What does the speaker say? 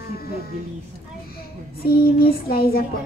Si Miss Liza po.